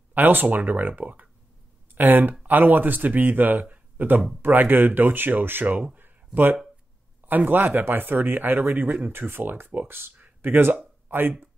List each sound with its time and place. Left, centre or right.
0.1 s speech: right
5.9 s a sound: right
7.2 s speech: right